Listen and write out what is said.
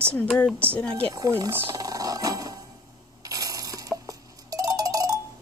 Some birds and I get coins.